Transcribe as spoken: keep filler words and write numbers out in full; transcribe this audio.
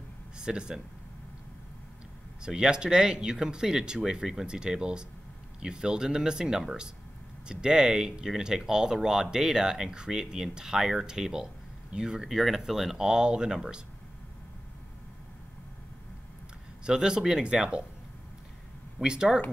citizen. So yesterday, you completed two-way frequency tables. You filled in the missing numbers. Today, you're gonna take all the raw data and create the entire table. You're gonna fill in all the numbers. So this will be an example. We start